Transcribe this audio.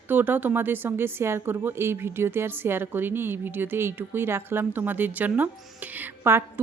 তো ওটাও তোমাদের সঙ্গে শেয়ার করব। এই ভিডিওতে আর শেয়ার করিনি, এই ভিডিওতে এইটুকুই রাখলাম তোমাদের জন্য। পার্ট 2।